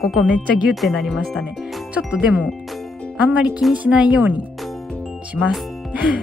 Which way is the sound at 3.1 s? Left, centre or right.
Right.